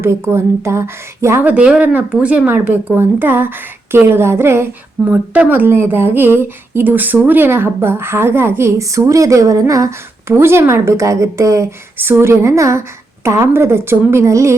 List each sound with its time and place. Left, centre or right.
0.0 s speech: right
1.4 s speech: right
2.6 s speech: right
5.0 s speech: right
5.6 s speech: right
8.8 s speech: right
10.2 s a woman's voice: right
11.9 s speech: right